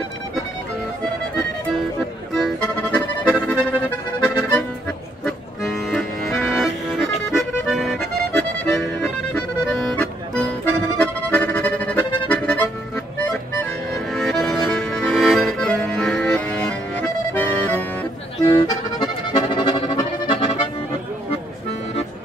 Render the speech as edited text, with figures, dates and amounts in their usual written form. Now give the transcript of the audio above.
(no speech)